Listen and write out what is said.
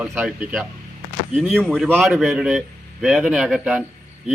പ്രോത്സാഹിപ്പിക്കാം. ഇനിയും ഒരുപാട് പേരുടെ വേദന അകറ്റാൻ.